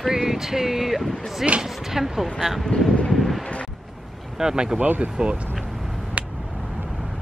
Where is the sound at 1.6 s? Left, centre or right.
Centre.